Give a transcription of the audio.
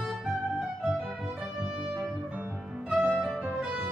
(no speech)